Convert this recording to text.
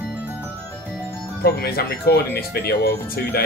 Problem is, I'm recording this video over 2 days.